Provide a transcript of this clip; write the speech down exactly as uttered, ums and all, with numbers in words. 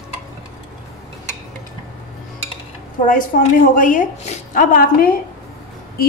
थोड़ा इस फॉर्म में होगा ये। अब आपने।